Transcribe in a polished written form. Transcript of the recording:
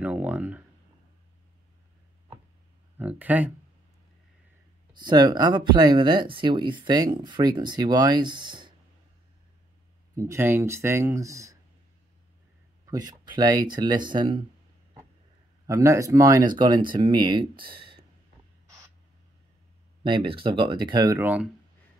One. Okay. So have a play with it, see what you think, frequency wise. You can change things. Push play to listen. I've noticed mine has gone into mute. Maybe it's because I've got the decoder on.